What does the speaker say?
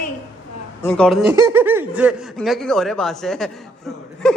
കുറഞ്ഞ് നിങ്ങൾക്ക് ഒരേ ഭാഷ.